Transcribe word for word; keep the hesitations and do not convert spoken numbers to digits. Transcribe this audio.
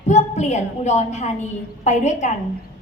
เพื่อเปลี่ยนอุดรธานีไปด้วยกัน